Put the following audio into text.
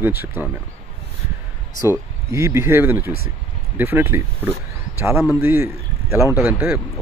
గురించి చెప్తున్నాను నేను. సో ఈ బిహేవియర్ని చూసి డెఫినెట్లీ ఇప్పుడు చాలామంది ఎలా ఉంటుందంటే,